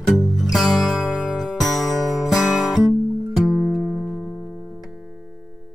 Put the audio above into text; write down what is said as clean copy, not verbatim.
(no speech)